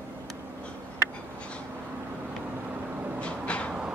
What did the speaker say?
(no speech)